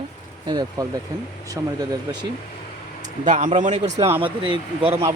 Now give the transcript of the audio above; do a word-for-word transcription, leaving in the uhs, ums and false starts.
এই যে ফল দেখেন সম্মানিত দেশবাসী। দা আমরা মনে করছিলাম আমাদের এই গরম।